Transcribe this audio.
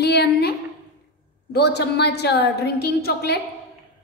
लिए हमने 2 चम्मच ड्रिंकिंग चॉकलेट।